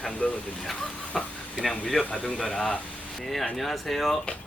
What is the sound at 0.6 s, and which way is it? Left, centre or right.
Speech, centre.